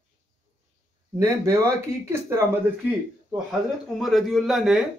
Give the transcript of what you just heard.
ने बेवा की किस तरह मदद की? तो हज़रत उमर रज़ी अल्लाह ने।